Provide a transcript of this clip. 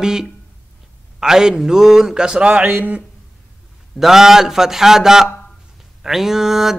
B, ऐन नून कसरा ऐन, दाल फतहा दा,